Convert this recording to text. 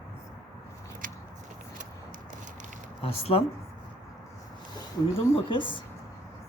Aslan. Uyudun mu kız?